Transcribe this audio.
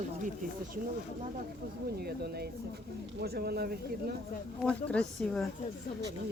2000. Ну, треба позвоню я до неї. Може, вона вихідна. Ой, красивая. Це з заводу.